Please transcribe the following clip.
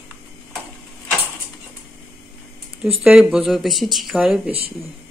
دوست داری بزرگ بشی چی کاره بشی؟